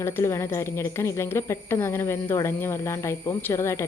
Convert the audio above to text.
നീളത്തിൽ വേണം ഇത് അരിഞ്ഞെടുക്കാൻ, ഇല്ലെങ്കിൽ പെട്ടെന്ന് അങ്ങനെ വെന്തുടഞ്ഞ് വല്ലാണ്ടായി പോകും. ചെറുതായിട്ട്.